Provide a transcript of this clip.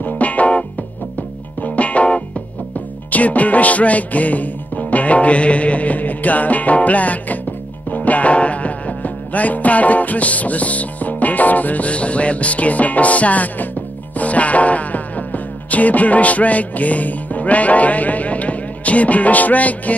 Gibberish reggae, reggae. I gotta be black, black. Like Father Christmas, Christmas. I wear my skin on my sack, sack. Gibberish reggae, reggae. Gibberish reggae.